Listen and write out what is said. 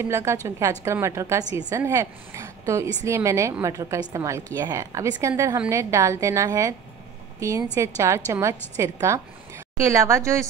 शिमला का, चूँकि आजकल मटर का सीज़न है तो इसलिए मैंने मटर का इस्तेमाल किया है। अब इसके अंदर हमने डाल देना है 3 से 4 चम्मच सिरका। के अलावा जो।